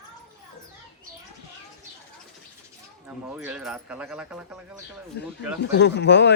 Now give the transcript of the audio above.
ನಮ್ಮ ಅವ್ವ ಹೇಳಿದ್ರ ಆತ್ ಕಲ ಕಲ ಕಲ ಕಲ ಕಲ ಕಲ ಊರ್ ಕೇಳಕ್. ಮಾವ.